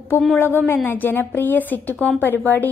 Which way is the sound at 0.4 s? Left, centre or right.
Left.